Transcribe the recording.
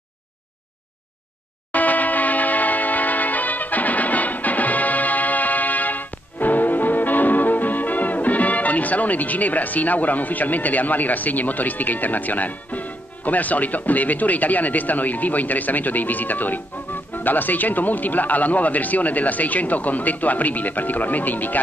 Con il Salone di Ginevra si inaugurano ufficialmente le annuali rassegne motoristiche internazionali. Come al solito, le vetture italiane destano il vivo interessamento dei visitatori. Dalla 600 multipla alla nuova versione della 600 con tetto apribile, particolarmente indicata.